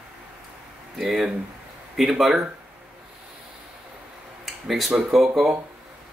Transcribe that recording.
And peanut butter mixed with cocoa.